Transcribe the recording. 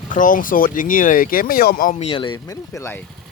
ครองโสดอย่างนี้เลย แกไม่ยอมเอาเมียเลย ไม่รู้เป็นไร